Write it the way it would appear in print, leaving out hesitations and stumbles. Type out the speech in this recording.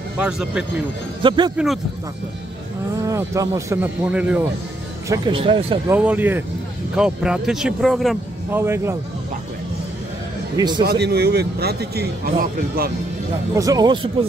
Baš za 5 minuta. Za 5 minuta? Tako je. A, tamo ste napunili ovo. Čekaj, šta je sad? Ovo li je kao prateći program, a ovo je glavni? Tako je. Vi ste Pozadinu je uvek prateći, a napred glavni. Da. Ovo su